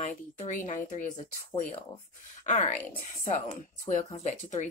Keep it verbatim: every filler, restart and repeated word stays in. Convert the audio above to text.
ninety-three. ninety-three is a twelve. All right, so twelve comes back to three.